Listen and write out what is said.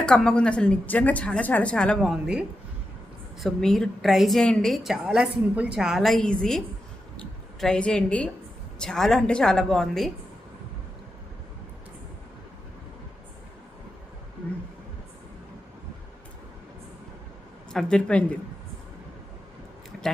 కమ్మగుంది అసలు, నిజంగా చాలా చాలా చాలా బాగుంది. సో మీరు ట్రై చేయండి, చాలా సింపుల్, చాలా ఈజీ, ట్రై చేయండి. చాలా అంటే చాలా బాగుంది. అదిరిపోయింది.